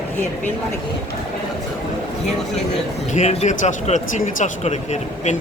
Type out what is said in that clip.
ঘের, পেন মানে ঘের, ঘের দিয়ে। ঘের দিয়ে চাষ করে, চিংড়ি চাষ করে ঘের পেন।